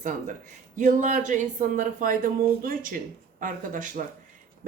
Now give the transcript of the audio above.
İnsandır. Yıllarca insanlara faydam olduğu için arkadaşlar.